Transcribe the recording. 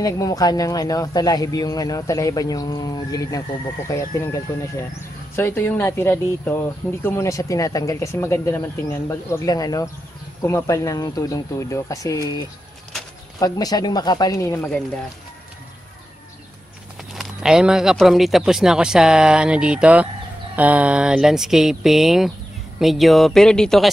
Nagmumukha ng ano, talahib yung ano, talahiban yung gilid ng kubo ko, kaya tinanggal ko na siya. So ito yung natira dito, hindi ko muna siya tinatanggal kasi maganda naman tingnan. Wag lang ano, kumapal ng tudong-tudo kasi pag masyadong makapal hindi na maganda. Ayan mga kapromdi, tapos na ako sa ano dito, landscaping. Medyo, pero dito kasi